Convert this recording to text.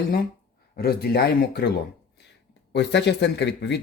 Розділяємо крило. Ось ця частинка, відповідно,